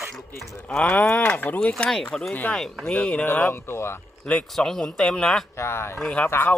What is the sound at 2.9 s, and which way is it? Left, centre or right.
Speech, left.